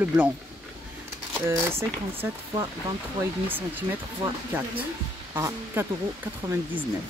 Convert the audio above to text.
Le blanc. 57 fois 23,5 cm fois 4 à 4,99 €.